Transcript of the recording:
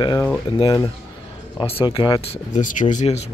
And then also got this jersey as